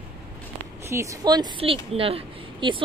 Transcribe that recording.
His phone slipped. No. His